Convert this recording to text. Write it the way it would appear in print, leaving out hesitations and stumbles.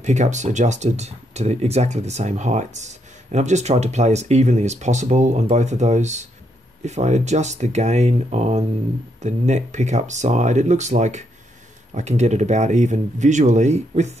Pickups adjusted to exactly the same heights. And I've just tried to play as evenly as possible on both of those. If I adjust the gain on the neck pickup side, it looks like I can get it about even visually. With